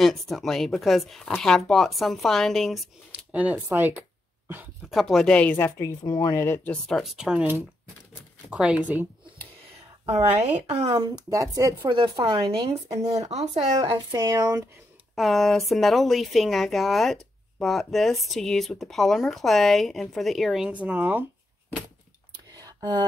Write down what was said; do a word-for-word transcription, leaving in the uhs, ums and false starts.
instantly, because I have bought some findings and it's like a couple of days after you've worn it, it just starts turning crazy. All right, um, that's it for the findings. And then also I found uh, some metal leafing I got. Bought this to use with the polymer clay and for the earrings and all. Uh,